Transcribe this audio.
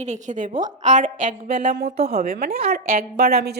রেখে দেবো। আর একবেলা মতো হবে, মানে আর একবার আমি।